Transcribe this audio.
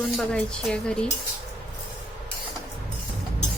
बघायची आहे घरी.